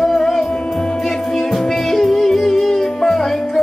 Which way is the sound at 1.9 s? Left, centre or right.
Centre.